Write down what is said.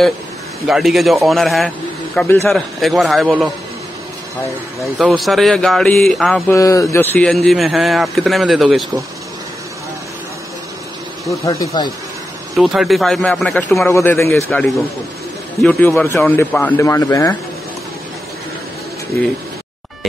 गाड़ी के जो ओनर हैं कपिल सर, एक बार हाय बोलो। हाय। तो सर ये गाड़ी आप जो CNG में है, आप कितने में दे दोगे इसको? 235। 235 में अपने कस्टमरों को दे देंगे इस गाड़ी को। यूट्यूबर से ऑन डिमांड पे है। ठीक।